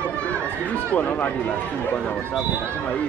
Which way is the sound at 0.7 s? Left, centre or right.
Left.